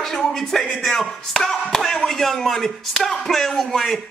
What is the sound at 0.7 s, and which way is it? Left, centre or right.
Speech, centre.